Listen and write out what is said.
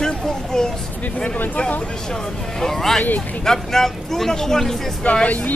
Two important rules. Tu veux filmer combien de temps, toi? All right. Now, rule number one is this, guys.